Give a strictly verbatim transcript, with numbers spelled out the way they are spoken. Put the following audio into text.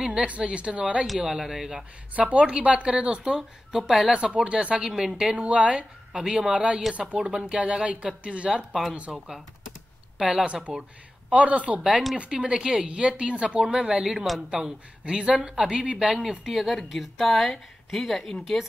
Next resistance हमारा ये वाला रहेगा। सपोर्ट की बात करें दोस्तों तो पहला सपोर्ट जैसा कि मेंटेन हुआ है, अभी हमारा ये सपोर्ट बन के आ जाएगा इकतीस हजार पाँच सौ का पहला सपोर्ट। और दोस्तों बैंक निफ्टी में देखिए ये तीन सपोर्ट मैं वैलिड मानता हूं। रीजन, अभी भी बैंक निफ्टी अगर गिरता है, ठीक है, इनकेस।